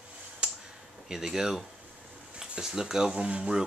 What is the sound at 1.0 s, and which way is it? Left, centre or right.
Speech, centre.